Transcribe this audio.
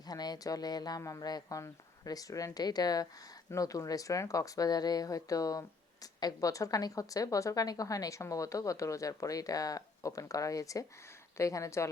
এখানে চলে এলাম আমরা এখন রেস্টুরেন্টে। এটা নতুন রেস্টুরেন্ট, কক্সবাজারে হয়তো এক বছর খানিক হচ্ছে, বছর খানিকও হয় নাই সম্ভবত, গত রোজার পরে এটা ওপেন করা হয়েছে। তো এখানে চলে।